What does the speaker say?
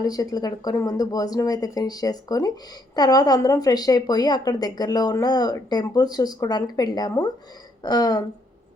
చేతులు కడుక్కొని ముందు భోజనం అయితే ఫినిష్ చేసుకొని తర్వాత అందరం ఫ్రెష్ అయిపోయి అక్కడ దగ్గరలో ఉన్న టెంపుల్స్ చూసుకోవడానికి వెళ్ళాము.